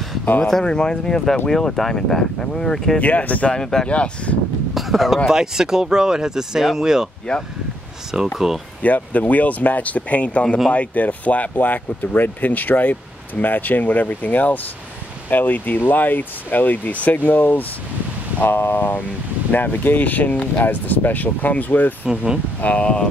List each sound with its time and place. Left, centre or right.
0.2 s a sound: left
0.5 s speech: centre
3.0 s speech: left
3.5 s speech: centre
3.9 s speech: left
4.7 s speech: centre
7.3 s speech: centre
8.1 s speech: centre
8.8 s speech: left
22.1 s speech: centre
22.6 s speech: left